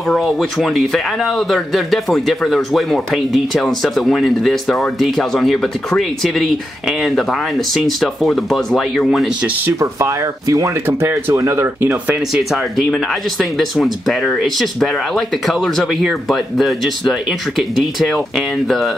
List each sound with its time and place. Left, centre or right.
0.2 s speech: centre
9.8 s speech: right
12.3 s speech: centre